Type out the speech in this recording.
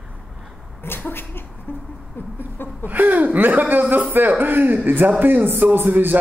Meu Deus do céu! Já pensou você beijar?